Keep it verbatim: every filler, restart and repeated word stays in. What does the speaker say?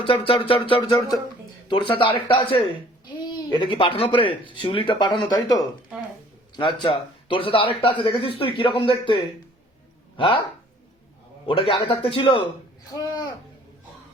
চার চার চার চার চার চার। তোর সাথে আরেকটা আছে। এটা কি পাঠানো প্রেত? শিউলিটা পাঠানো, তাই তো? আচ্ছা, তোর সাথে আরেকটা আছে, দেখেছিস তুই কিরকম দেখতে? হ্যাঁ, ওটা কি আগে থাকতে ছিল? হ্যাঁ।